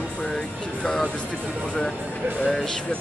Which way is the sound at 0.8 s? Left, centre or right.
Centre.